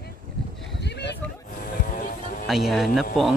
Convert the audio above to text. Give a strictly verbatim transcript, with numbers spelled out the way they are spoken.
Ayan na po ang